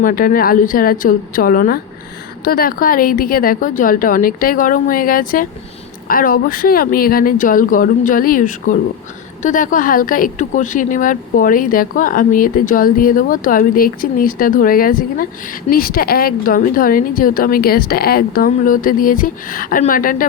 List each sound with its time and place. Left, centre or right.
0.0 s speech: left